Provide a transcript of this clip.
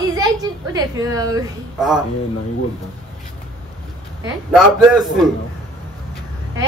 His engine ó dẹ̀ fi ràn orí. Ah. Ìyẹn na ìwọ gan. Na blessing.